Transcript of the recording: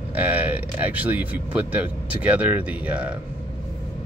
Actually, if you put them together, the